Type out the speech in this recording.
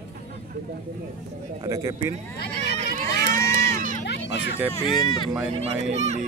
Ada Kevin. Masih Kevin bermain-main di